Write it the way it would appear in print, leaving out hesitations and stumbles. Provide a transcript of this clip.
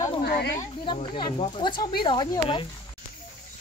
Đi đám cưới. Ủa sao bí đỏ nhiều vậy?